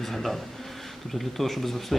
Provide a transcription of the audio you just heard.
Згадали. Тобто для того, щоб забезпечити